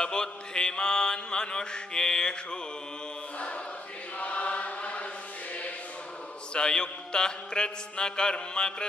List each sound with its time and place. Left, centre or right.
0.0 s mantra: centre
4.2 s chant: left
6.5 s mantra: left